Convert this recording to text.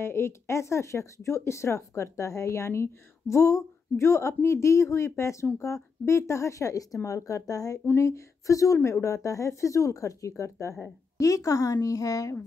एक ऐसा शख्स जो इसराफ़ करता है, यानी वो जो अपनी दी हुई पैसों का बेतहाशा इस्तेमाल करता है, उन्हें फिजूल में उड़ाता है, फिजूल खर्ची करता है। ये कहानी है।